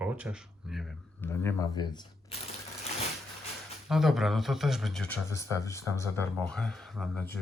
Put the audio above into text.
Chociaż, nie wiem, no nie mam wiedzy. No dobra, no to też będzie trzeba wystawić tam za darmochę. Mam nadzieję.